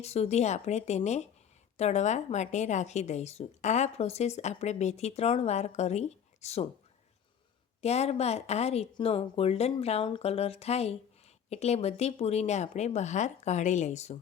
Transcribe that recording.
સુધી આપણે તેને તળવા માટે રાખી દઈશું. આ પ્રોસેસ આપણે 2થી 3 વાર કરીશું. ત્યારબાદ આ રીતનો golden brown colour થાય એટલે બધી પૂરીને આપણે બહાર કાઢી લઈશું.